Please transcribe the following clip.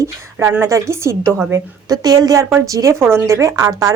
রান্নাটা আর কি সিদ্ধ হবে। তো তেল দেওয়ার পর জিরে ফোড়ন দেবে, আর তার